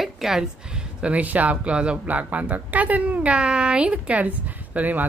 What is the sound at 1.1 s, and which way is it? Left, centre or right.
Speech, right.